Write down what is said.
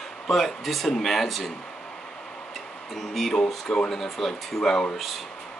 But just imagine the needles going in there for like 2 hours.